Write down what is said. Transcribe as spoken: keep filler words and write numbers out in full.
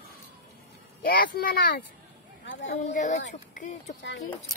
Yes मनाज। उनके चुक्की चुक्की।